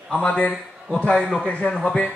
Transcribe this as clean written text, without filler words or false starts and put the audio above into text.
আমাদের কোথায় লোকেশন হবে।